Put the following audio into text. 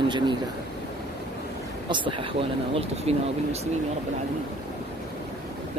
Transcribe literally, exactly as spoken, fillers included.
جميلا. أصلح أحوالنا والطف بنا وبالمسلمين يا رب العالمين.